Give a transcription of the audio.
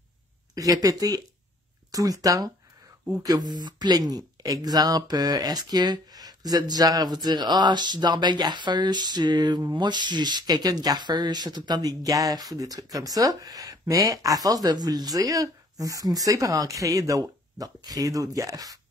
Répétez tout le temps ou que vous vous plaignez. Exemple, est-ce que vous êtes du genre à vous dire « Ah, je suis dans belle gaffeuse, moi je suis quelqu'un de gaffeuse, je fais tout le temps des gaffes ou des trucs comme ça. » Mais à force de vous le dire, vous finissez par en créer d'autres. Donc, créer d'autres gaffes.